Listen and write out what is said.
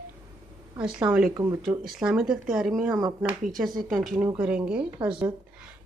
अस्सलाम वालेकुम बच्चों, इस्लामी तख्तियारी में हम अपना पीछे से कंटिन्यू करेंगे। हज़रत।